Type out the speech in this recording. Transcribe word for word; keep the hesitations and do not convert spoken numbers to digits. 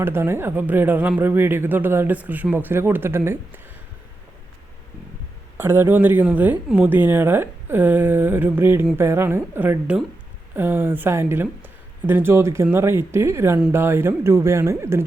അടുത്താണ്. അപ്പോൾ breeder number വീഡിയോക്ക് തൊട്ട് താഴെ ഡിസ്ക്രിപ്ഷൻ ബോക്സിൽ കൊടുത്തിട്ടുണ്ട്. അടുത്തായിട്ട് വന്നിരിക്കുന്നത് മുദീനയുടെ ഒരു ബ്രീഡിങ് പെയറാണ്, റെഡും സാൻഡിലും. ഇതിന് ചോദിക്കുന്ന റേറ്റ് രണ്ടായിരം രൂപയാണ് ഇതിന്.